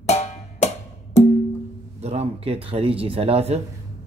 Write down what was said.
Drum kit خليجي 3.